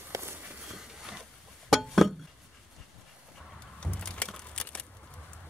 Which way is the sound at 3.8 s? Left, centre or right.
Left.